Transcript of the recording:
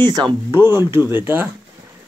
Ils sont beaux comme tout, putain.